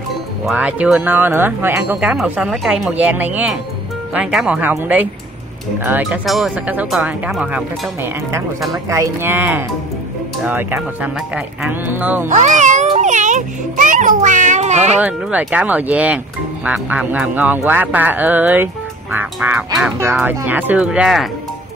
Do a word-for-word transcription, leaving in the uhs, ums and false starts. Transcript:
Wow, chưa no nữa. Thôi ăn con cá màu xanh lá cây màu vàng này nha. Con ăn cá màu hồng đi. Rồi cá sấu, cá sấu con ăn cá màu hồng, cá sấu mẹ ăn cá màu xanh lá cây nha. Rồi cá màu xanh lá cây ăn luôn. Ôi, cá màu vàng nè. Ờ, đúng rồi, cá màu vàng. Mà mà, mà ngon quá ta ơi. Mà mà mà rồi nhả xương ra.